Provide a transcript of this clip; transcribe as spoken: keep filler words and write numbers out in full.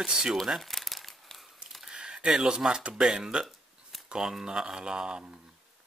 Confezione è lo Smart Band con la.